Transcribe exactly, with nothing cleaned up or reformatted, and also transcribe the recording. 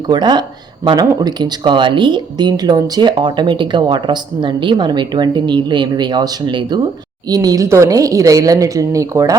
కూడా మనం ఉడికించుకోవాలి. దీంట్లోంచి ఆటోమేటిక్గా వాటర్ వస్తుందండి. మనం ఎటువంటి నీళ్లు ఏమి వేయవసరం లేదు. ఈ నీళ్ళతోనే ఈ రొయ్యలన్నిటిని కూడా.